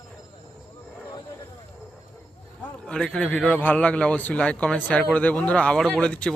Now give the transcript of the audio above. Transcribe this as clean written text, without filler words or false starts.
আর এখানে ভিডিওটা ভালো লাগলে অবশ্যই like, comment, share করে দেবে বন্ধুরা। আবারও বলে দিচ্ছি।